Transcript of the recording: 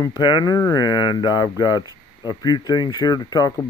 Panner, and I've got a few things here to talk about.